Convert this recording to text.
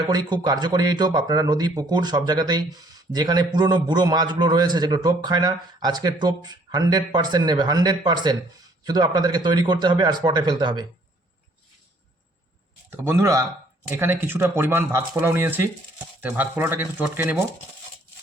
করি খুব কার্যকরী এই টোপ। আপনারা নদী, পুকুর সব জায়গাতেই যেখানে পুরনো বুড়ো মাছগুলো রয়েছে, যেগুলো টোপ খায় না, আজকে টোপ 100% নেবে, 100%। শুধু আপনাদেরকে তৈরি করতে হবে আর স্পটে ফেলতে হবে। তো বন্ধুরা, এখানে কিছুটা পরিমাণ ভাত পোলাও নিয়েছি। তো ভাত পোলাওটাকে একটু চটকে নেব।